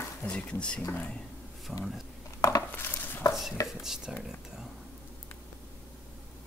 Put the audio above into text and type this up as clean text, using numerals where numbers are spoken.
As you can see, my phone is... Let's see if it started though.